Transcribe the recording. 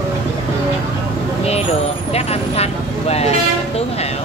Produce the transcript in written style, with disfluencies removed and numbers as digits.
Nghe được các âm thanh và các tướng hảo.